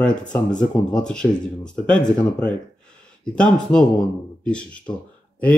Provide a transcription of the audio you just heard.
Про этот самый закон 2695, законопроект. И там снова он пишет, что